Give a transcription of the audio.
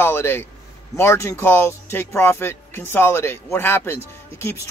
Consolidate. Margin calls, take profit, consolidate. What happens? It keeps